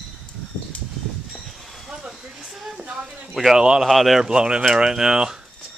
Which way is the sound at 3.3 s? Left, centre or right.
Centre.